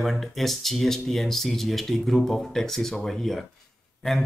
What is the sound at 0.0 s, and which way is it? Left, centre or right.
Speech, centre.